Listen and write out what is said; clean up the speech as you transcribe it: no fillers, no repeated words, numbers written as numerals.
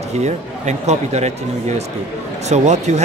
Here and copy directly to USB. So what you